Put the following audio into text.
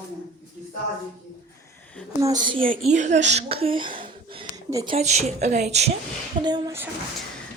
У нас є іграшки, дитячі речі. Подивимося.